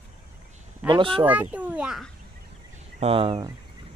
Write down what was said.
বলো সরি। হ্যাঁ।